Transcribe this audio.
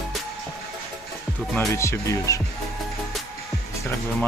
Тут навіть ще більше. Ось як ви.